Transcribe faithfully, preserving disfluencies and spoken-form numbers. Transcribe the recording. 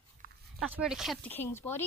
That's where they kept the king's body.